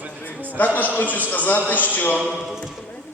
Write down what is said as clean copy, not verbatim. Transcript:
Також хочу сказати, що